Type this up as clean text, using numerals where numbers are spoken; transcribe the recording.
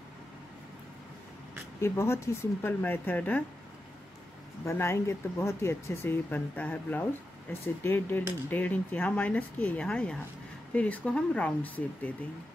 ये बहुत ही simple method है, बनाएंगे तो बहुत ही अच्छे से ये बनता है ब्लाउज। ऐसे डेढ़ डेढ़ डेढ़ इंच यहाँ माइनस किए, यहाँ यहाँ, फिर इसको हम राउंड शेप दे देंगे।